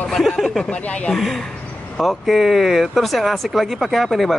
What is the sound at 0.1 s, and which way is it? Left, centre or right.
Speech, centre.